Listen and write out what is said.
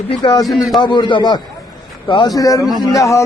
Bir gazimiz daha burada bak. Gazilerimizin ne hal.